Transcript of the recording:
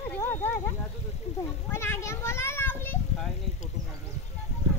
પણ આગેમ બોલાય લાવલી. ખાય નહીં, ખોટું મોંઘું.